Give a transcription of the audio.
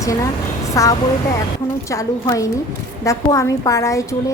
না, সাবওয়েটা এখনও চালু হয়নি। দেখো আমি পাড়ায় চলে।